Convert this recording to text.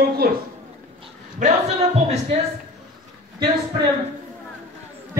Concurs. Vreau să vă povestesc despre